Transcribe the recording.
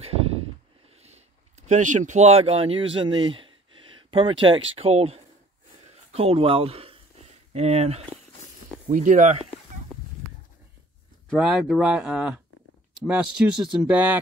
Finishing plug on using the Permatex cold weld, and we did our drive to Massachusetts and back.